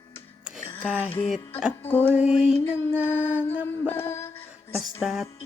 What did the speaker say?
Kahit ako'y nangangamba, basta't